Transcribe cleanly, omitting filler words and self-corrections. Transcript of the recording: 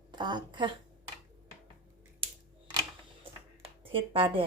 ตากค่ะ เฮ็ดปลาแดก